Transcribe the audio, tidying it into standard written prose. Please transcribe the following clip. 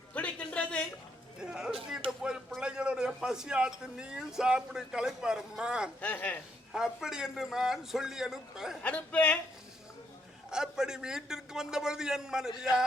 பிடிக்கின்றது. அழைச்சிக்கிட்டு போய் பிள்ளைகளுடைய பசி ஆத்து நீயும் சாப்பிடு களைப்பாரும்மா அப்படி என்று நான் சொல்லி அனுப்ப. அனுப்ப. அப்படி வீட்டிற்கு வந்த பொழுது என் மனைவியா.